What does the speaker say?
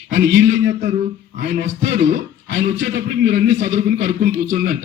కానీ వీళ్ళు ఏం చేస్తారు, ఆయన వస్తాడు, ఆయన వచ్చేటప్పటికి మీరు అన్ని చదువుకుని కడుక్కుని కూర్చోండి అంటారు.